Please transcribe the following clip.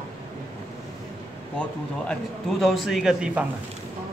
国独头啊，独头是一个地方啊。